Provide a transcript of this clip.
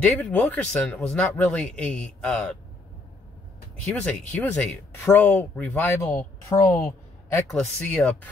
David Wilkerson was not really a he was a pro-revival, pro-ecclesia,